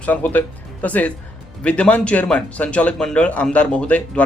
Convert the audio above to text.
नुकसान होतंय. तसेच विद्यमान चेअरमन, संचालक मंडळ, आमदार महोदय.